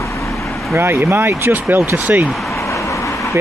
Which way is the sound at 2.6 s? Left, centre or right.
Left.